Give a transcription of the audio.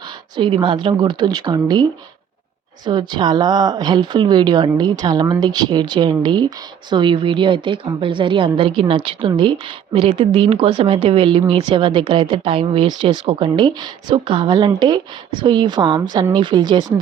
So ఇది మాత్రం గుర్తుంచుకోండి. సో చాలా హెల్ప్ఫుల్ వీడియో అండి, చాలామందికి షేర్ చేయండి. సో ఈ వీడియో అయితే కంపల్సరీ అందరికీ నచ్చుతుంది. మీరైతే దీనికోసం అయితే వెళ్ళి మీ సేవ దగ్గర అయితే టైం వేస్ట్ చేసుకోకండి. సో కావాలంటే సో ఈ ఫామ్స్ అన్నీ ఫిల్ చేసిన.